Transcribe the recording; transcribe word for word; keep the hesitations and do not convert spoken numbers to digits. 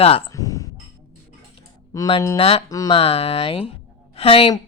มนะหมายให้